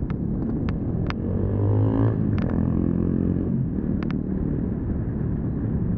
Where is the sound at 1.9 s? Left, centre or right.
Centre.